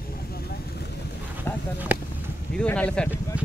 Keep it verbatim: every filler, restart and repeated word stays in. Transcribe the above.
இது ஒரு நல்ல ஷாட்.